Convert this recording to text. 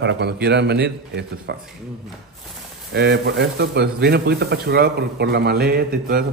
Para cuando quieran venir, esto es fácil. Por esto pues viene un poquito apachurrado por la maleta y todo eso.